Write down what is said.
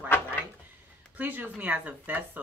White light. Please use me as a vessel.